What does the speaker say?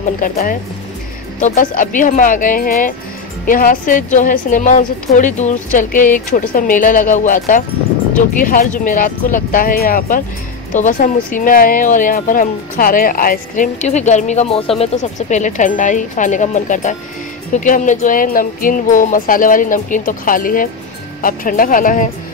मन करता है। तो बस अभी हम आ गए हैं यहाँ से जो है सिनेमा हॉल से थोड़ी दूर चल के एक छोटा सा मेला लगा हुआ था जो कि हर जुमेरात को लगता है यहाँ पर। तो बस हम उसी में आए हैं और यहाँ पर हम खा रहे हैं आइसक्रीम, क्योंकि गर्मी का मौसम है तो सबसे पहले ठंडा ही खाने का मन करता है। क्योंकि हमने जो है नमकीन, वो मसाले वाली नमकीन तो खा ली है, अब ठंडा खाना है।